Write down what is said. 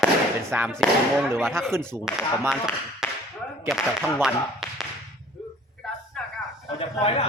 เป๋น 3-4 ชั่วโมง หรือว่าถ้าขึ้นสูงก็ประมาณสักเกือบจะทั้งวัน